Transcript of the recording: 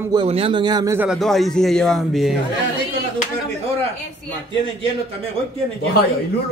Huevoneando en esa mesa las dos, ahí sí se llevan bien. Así con la supervisora, mantienen hielo también, hoy tienen hielo.